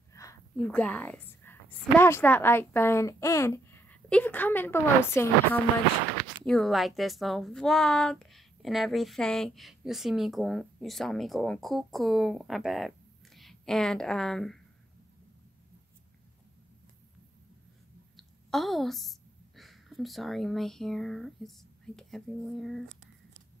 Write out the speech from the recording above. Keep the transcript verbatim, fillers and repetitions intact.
You guys, smash that like button and leave a comment below saying how much you like this little vlog and everything. You see me going, you saw me going cuckoo, I bet. And, um, oh, I'm sorry, my hair is like everywhere.